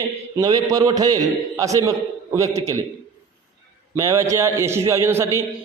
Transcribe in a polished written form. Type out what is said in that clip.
नवे पर्व ठरेल असे मत व्यक्त केले. मेळाव्याच्या यशस्वी आयोजनासाठी.